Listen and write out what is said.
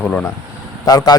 হলো না। তার কাজ।